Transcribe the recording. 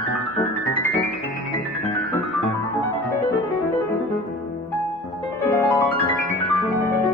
(no speech)